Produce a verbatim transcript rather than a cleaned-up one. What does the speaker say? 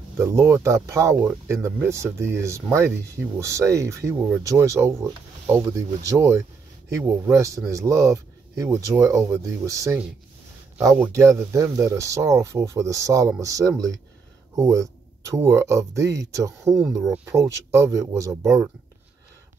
The Lord thy power in the midst of thee is mighty. He will save. He will rejoice over, over thee with joy. He will rest in his love. He will joy over thee with singing. I will gather them that are sorrowful for the solemn assembly, who are, who are of thee, to whom the reproach of it was a burden.